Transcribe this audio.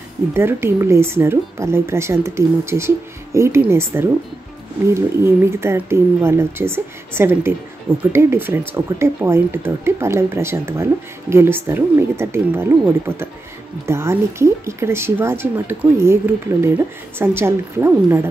ఇద్దరు టీములు వేసినారు. పల్లవి ప్రశాంత్ టీం వచ్చేసి 18 వేస్తారు, వీళ్ళు ఈ మిగతా టీం వాళ్ళు వచ్చేసి 17. ఒకటే డిఫరెన్స్, ఒకటే పాయింట్ తోటి పల్లవి ప్రశాంత్ వాళ్ళు గెలుస్తారు, మిగతా టీం వాళ్ళు ఓడిపోతారు. దానికి ఇక్కడ శివాజీ మటుకు ఏ గ్రూప్లో లేడు, సంచాలకులా ఉన్నాడు.